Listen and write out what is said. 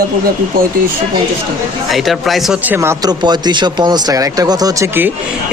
পড়বে আপনি 3550 টাকা। এটার প্রাইস হচ্ছে মাত্র 3550 টাকা। একটা কথা হচ্ছে কি,